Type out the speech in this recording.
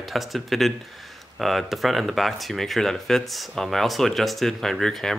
Tested fitted the front and the back to make sure that it fits. I also adjusted my rear camera.